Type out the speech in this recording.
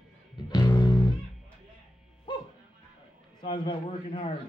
Song's about working hard.